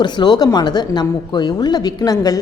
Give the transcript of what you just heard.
ஒரு ஸ்லோகமானது நமக்கு உள்ள விக்னங்கள்,